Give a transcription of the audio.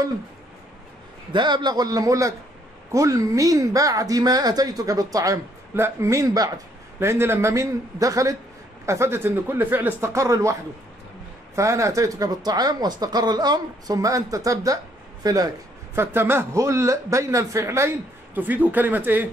ده أبلغ ولا لما أقول لك كل من بعد ما أتيتك بالطعام؟ لا، من بعد، لأن لما من دخلت أفادت أن كل فعل استقر لوحده، فأنا أتيتك بالطعام واستقر الأمر ثم أنت تبدأ في الأكل. فالتمهل بين الفعلين تفيد كلمة إيه؟